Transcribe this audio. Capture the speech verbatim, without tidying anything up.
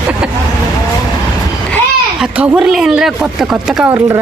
ఆ కవర్లు ఏంద్రా, కొత్త కొత్త కవర్లు.